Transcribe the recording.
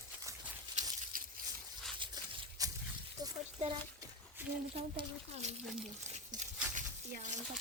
To chodź teraz, żeby tamtego tam bambusa. Ja mam.